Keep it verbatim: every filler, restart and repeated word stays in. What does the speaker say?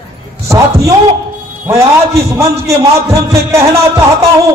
साथियों, मैं आज इस मंच के माध्यम से कहना चाहता हूं।